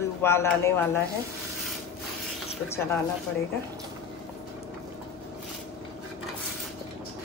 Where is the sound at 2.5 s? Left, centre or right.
Centre.